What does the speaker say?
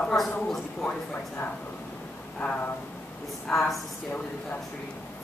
A person who was deported, for example, is asked to stay out of the country.